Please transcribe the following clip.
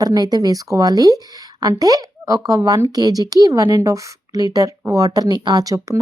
అయితే వేసుకోవాలి. అంటే ఒక 1 కేజీకి 1.5 లీటర్ వాటర్ని ఆ చొప్పున.